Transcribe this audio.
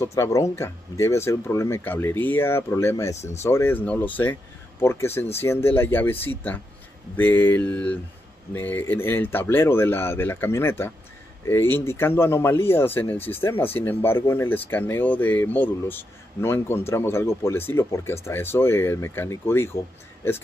Otra bronca, debe ser un problema de cablería, problema de sensores, no lo sé, porque se enciende la llavecita en el tablero de la camioneta, indicando anomalías en el sistema. Sin embargo, en el escaneo de módulos no encontramos algo por el estilo, porque hasta eso el mecánico dijo, es que